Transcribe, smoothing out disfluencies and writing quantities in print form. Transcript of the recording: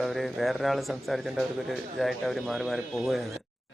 അവർ വേറൊരാൾ സംസാരിച്ചിട്ട് അവർക്കൊരു ഇതായിട്ട് അവർ മാറി മാറി പോവുകയാണ്.